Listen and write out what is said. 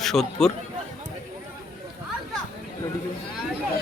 Sodepur.